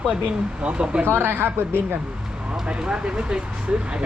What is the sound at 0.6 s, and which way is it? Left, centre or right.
Speech, right.